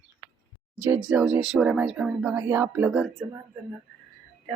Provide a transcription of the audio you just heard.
जय जिजाऊ, जय शिवराय माझी फॅमिली. बघा, हे आपलं घरचं मांजर ना. त्या.